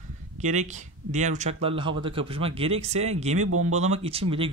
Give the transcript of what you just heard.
Gerek diğer uçaklarla havada kapışmak, gerekse gemi bombalamak için bile.